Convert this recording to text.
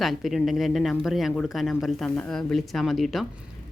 താല്പര്യം ഉണ്ടെങ്കിൽ എന്റെ നമ്പർ ഞാൻ കൊടുക്കാം, നമ്പറിൽ വിളിച്ചാൽ മതി കേട്ടോ.